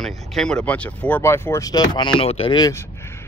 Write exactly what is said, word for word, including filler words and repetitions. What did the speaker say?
It came with a bunch of four by four stuff. I don't know what that is.